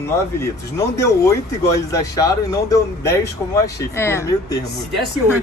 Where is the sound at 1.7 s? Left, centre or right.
Centre.